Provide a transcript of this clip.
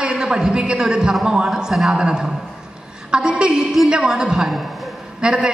എന്ന് പഠിപ്പിക്കുന്ന ഒരു ധർമ്മമാണ് സനാതനധർമ്മം. അതിന്റെ ഈറ്റില്ലമാണ് ഭാരതം. നേരത്തെ.